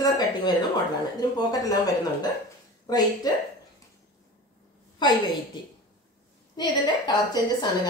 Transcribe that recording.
Cutting വരുന്ന മോഡലാണ്. ഇതിനും പോക്കറ്റെല്ലാം വരുന്നുണ്ട്. റേറ്റ് 580. ഇനി ഇതിന്റെ കളർ ചേഞ്ചസ് ആണ്.